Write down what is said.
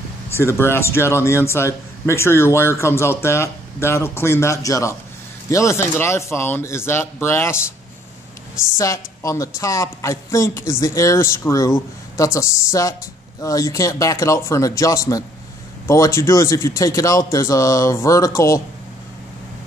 See the brass jet on the inside? Make sure your wire comes out that. That'll clean that jet up. The other thing that I've found is that brass set on the top, I think, is the air screw. That's a set. You can't back it out for an adjustment. But what you do is if you take it out, there's a vertical